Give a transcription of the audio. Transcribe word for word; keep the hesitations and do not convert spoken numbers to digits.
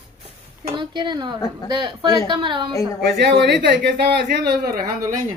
Si no quiere, no hablamos. De, fuera de cámara vamos a Pues sí, abuelita, ¿y qué estaba haciendo eso, rajando leña?